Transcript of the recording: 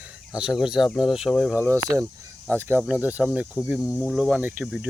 আশা করছি আপনারা সবাই ভালো আছেন। আজকে আপনাদের সামনে খুবই মূল্যবান একটি ভিডিও।